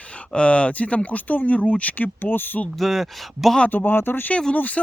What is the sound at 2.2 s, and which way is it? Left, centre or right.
Speech, left.